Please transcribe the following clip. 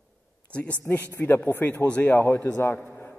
Sie ist nicht, wie der Prophet Hosea heute sagt,